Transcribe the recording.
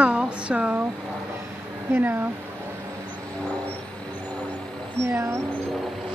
So, you know, yeah.